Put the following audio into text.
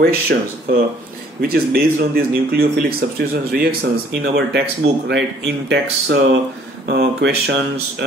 Questions which is based on these nucleophilic substitution reactions in our textbook, right? In text questions.